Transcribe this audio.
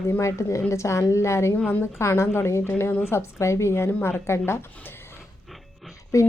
ആദ്യമായിട്ട് എന്റെ ചാനലിൽ ആരെങ്കിലും വന്ന് കാണാൻ തുടങ്ങിയിട്ടുണ്ടെങ്കിൽ ഒന്ന് സബ്സ്ക്രൈബ് ചെയ്യാനും മറക്കണ്ട. പിന്നെ.